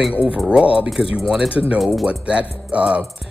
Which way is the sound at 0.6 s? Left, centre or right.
Right.